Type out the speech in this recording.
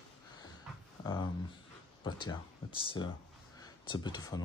But yeah, it's a bit of an